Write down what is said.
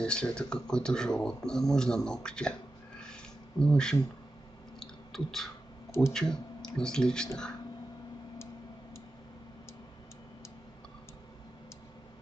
Если это какое-то животное, можно ногти. Ну, в общем, тут куча различных.